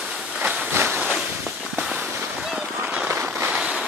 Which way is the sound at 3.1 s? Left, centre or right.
Right.